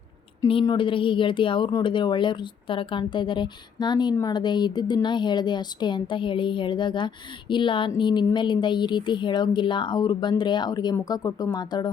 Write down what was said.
ನೀನು ನೋಡಿದರೆ ಹೀಗೆ ಹೇಳ್ತೀಯ, ಅವ್ರು ನೋಡಿದರೆ ಒಳ್ಳೆಯವ್ರ ಥರ ಕಾಣ್ತಾ ಇದ್ದಾರೆ, ನಾನೇನು ಮಾಡಿದೆ, ಇದ್ದಿದ್ದನ್ನು ಹೇಳಿದೆ ಅಷ್ಟೇ ಅಂತ ಹೇಳಿದಾಗ, ಇಲ್ಲ ನೀನು ಇನ್ಮೇಲಿಂದ ಈ ರೀತಿ ಹೇಳೋಂಗಿಲ್ಲ, ಅವರು ಬಂದರೆ ಅವರಿಗೆ ಮುಖ ಕೊಟ್ಟು ಮಾತಾಡೋ.